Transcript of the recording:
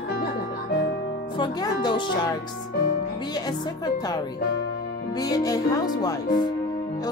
Forget those sharks. Be a secretary. Be a housewife.